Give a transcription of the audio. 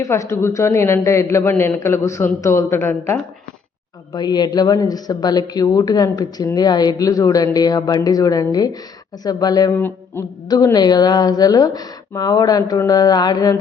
First కూర్చొని నేనంటే ఎడ్ల బండి వెనకాల కూర్చొని తోలుతాడంట. అబ్బాయి, ఈ ఎడ్ల బండిని చూస్తే భలే క్యూట్గా అనిపించింది. ఆ ఎడ్లు చూడండి, ఆ బండి చూడండి, అసలు భలే ముద్దుగా ఉన్నాయి కదా అసలు. మావాడు అంటుండ ఆడినంత.